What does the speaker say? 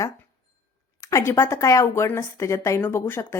अजिबात काय अवघड नसतं त्याच्यात ताईनो, बघू शकता.